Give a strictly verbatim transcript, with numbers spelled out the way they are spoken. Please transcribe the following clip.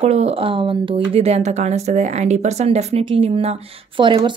ಒಂದು ಇದಿದೆ ಅಂತ ಕಾಣಿಸ್ತದೆ. ಆ್ಯಂಡ್ ಈ ಪರ್ಸನ್ ಡೆಫಿನೆಟ್ಲಿ ನಿಮ್ಮನ್ನ ಫಾರ್ ಎವರ್.